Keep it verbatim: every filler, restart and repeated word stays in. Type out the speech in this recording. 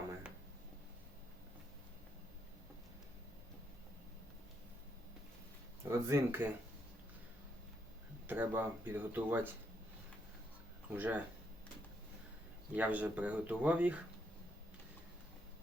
Родзинки треба підготувати вже. Я вже приготував їх.